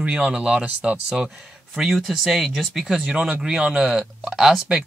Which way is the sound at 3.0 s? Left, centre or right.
Centre.